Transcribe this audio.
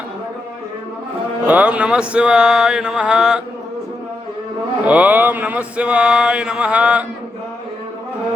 ఓం నమః శివాయ నమః. ఓం నమః శివాయ నమః.